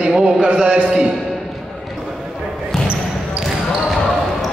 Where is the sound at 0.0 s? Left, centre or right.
Right.